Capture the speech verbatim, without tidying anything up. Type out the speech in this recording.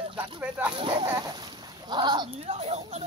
Rắn bên đây.